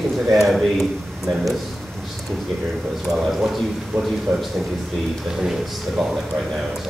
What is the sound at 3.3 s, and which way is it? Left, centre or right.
Speech, centre.